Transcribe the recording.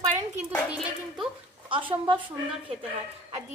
পারেন, কিন্তু দিলে কিন্তু অসম্ভব সুন্দর খেতে হয়। আর।